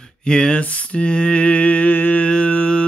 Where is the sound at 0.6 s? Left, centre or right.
Left.